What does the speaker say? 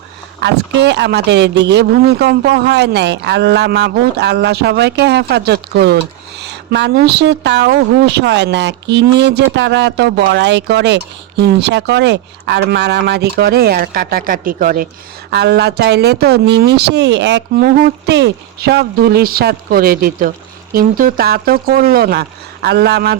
আজকে আমাদের এদিকে ভূমিকম্প হয় নাই। আল্লাহ মাবুদ, আল্লাহ সবাইকে হেফাজত করুন। মানুষ তাও হুঁশ হয় না, কি নিয়ে যে তারা এত বড়াই করে, হিংসা করে আর মারামারি করে আর কাটাকাটি করে। আল্লাহ চাইলে তো নিমিষেই এক মুহূর্তে সব ধূলিসাৎ করে দিত, কিন্তু তা তো করলো না। আল্লাহ আমাদের।